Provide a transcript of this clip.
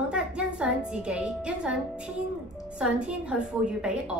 懂得欣賞自己，欣賞上天去賦予俾我。